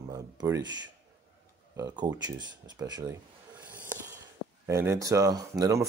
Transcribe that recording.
British coaches especially. And it's the number